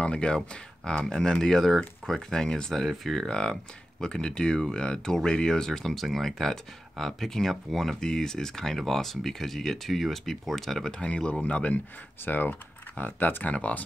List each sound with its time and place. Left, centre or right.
0.0 s speech: centre
3.3 s speech: centre
10.9 s speech: centre